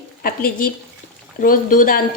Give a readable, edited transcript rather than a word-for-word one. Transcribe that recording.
आपली जी रोज दूध आणतो.